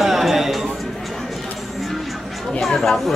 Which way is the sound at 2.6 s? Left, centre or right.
Centre.